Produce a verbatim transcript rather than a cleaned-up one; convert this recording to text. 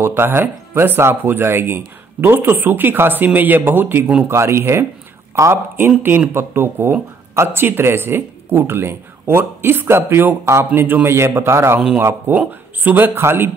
होता है वह साफ हो जाएगी। दोस्तों, सूखी खांसी में यह बहुत ही गुणकारी है। आप इन तीन पत्तों को अच्छी तरह से कूट लें और इसका प्रयोग आपने जो मैं यह बता रहा हूं आपको, सुबह खाली।